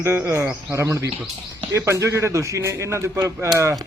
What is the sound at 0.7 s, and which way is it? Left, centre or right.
Speech, right.